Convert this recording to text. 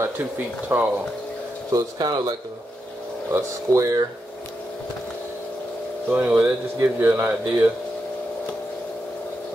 By 2 feet tall. So it's kind of like a square. So anyway, that just gives you an idea.